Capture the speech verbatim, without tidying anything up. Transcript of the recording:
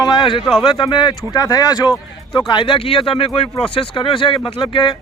આવ્યા છે, તો હવે તમે છૂટા થયા છો તો કાયદાકીય તમે કોઈ પ્રોસેસ કર્યો છે કે મતલબ કે?